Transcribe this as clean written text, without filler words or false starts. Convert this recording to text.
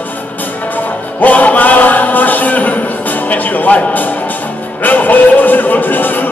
Walk a mile in my shoes. Can't see the light. They'll hold you.